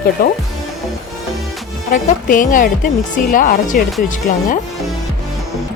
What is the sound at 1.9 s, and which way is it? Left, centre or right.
Speech, left.